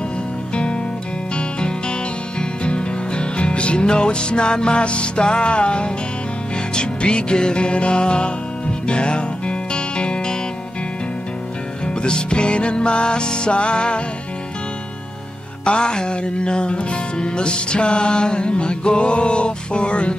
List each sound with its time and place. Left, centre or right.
1.3 s music: left
11.8 s music: left
15.6 s music: left